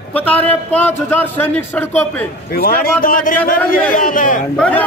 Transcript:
बता रहे 5000 सैनिक सड़कों पे। भिवानी दादरी में भी यही हाल है।